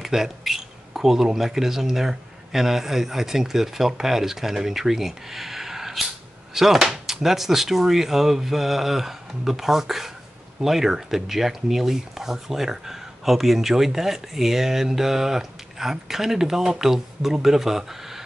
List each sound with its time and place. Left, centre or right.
0.0 s speech: centre